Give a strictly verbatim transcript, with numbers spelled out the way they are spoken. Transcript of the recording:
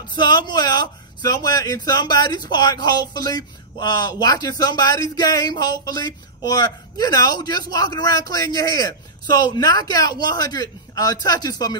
Somewhere, somewhere in somebody's park, hopefully, uh, watching somebody's game, hopefully, or, you know, just walking around clearing your head. So knock out one hundred uh, touches for me.